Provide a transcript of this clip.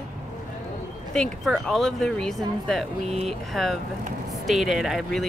I think for all of the reasons that we have stated, I really